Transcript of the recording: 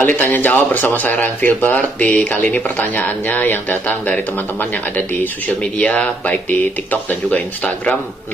Kali tanya jawab bersama saya Ryan Filbert. Di kali ini pertanyaannya yang datang dari teman-teman yang ada di sosial media, baik di TikTok dan juga Instagram.